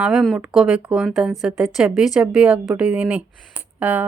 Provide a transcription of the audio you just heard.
ನಾವೇ ಮುಟ್ಕೋಬೇಕು ಅಂತ ಅನಿಸುತ್ತೆ. ಚಬ್ಬಿ ಚಬ್ಬಿ ಆಗಿಬಿಟ್ಟಿದ್ದೀನಿ.